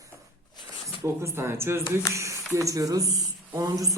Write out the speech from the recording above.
9 tane çözdük. Geçiyoruz. 10.